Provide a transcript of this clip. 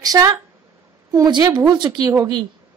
रक्षा मुझे भूल चुकी होगी।